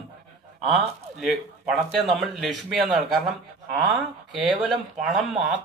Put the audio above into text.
ആ പണത്തെ നമ്മൾ ലക്ഷ്മി എന്നാണ്. കാരണം ആ കേവലം പണം മാത്രം.